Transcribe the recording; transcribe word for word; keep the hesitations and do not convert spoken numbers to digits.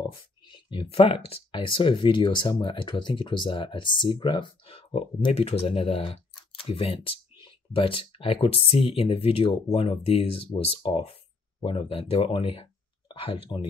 Off. In fact, I saw a video somewhere, I think it was uh, at SIGGRAPH, or maybe it was another event, but I could see in the video one of these was off. One of them, they were only had only.